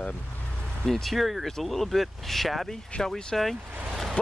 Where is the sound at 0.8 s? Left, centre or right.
Centre.